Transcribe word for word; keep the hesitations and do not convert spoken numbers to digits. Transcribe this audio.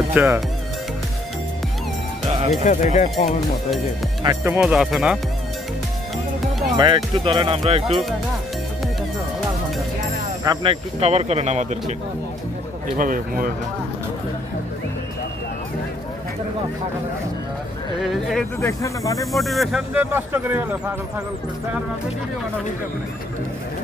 আচ্ছা, এটা এটা কমের মতো, এই যে একটা মজা আছে না ভাই? একটু ধরেন, আমরা একটু, আপনি একটু কভার করেন আমাদেরকে এভাবে মোবাইল। এই তো দেখছেন, মানে মোটিভেশন যে নষ্ট করে গেল, পাগল পাগল করছে। আর আমি ভিডিও বানাবো কেমন?